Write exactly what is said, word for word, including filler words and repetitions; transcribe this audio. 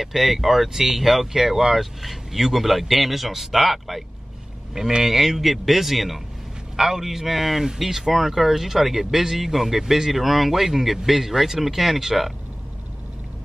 Pack, R T, Hellcat wise, you gonna be like, damn, this on stock. Like, man, man, and you get busy in them. Audis, man, these foreign cars, you try to get busy, you gonna get busy the wrong way, you gonna get busy right to the mechanic shop.